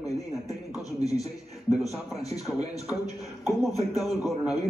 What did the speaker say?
Medina, técnico sub-16 de los San Francisco Glens. Coach, ¿cómo ha afectado el coronavirus?